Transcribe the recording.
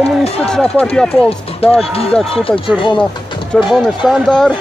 Komunistyczna Partia Polski, tak, widać tutaj czerwony sztandar.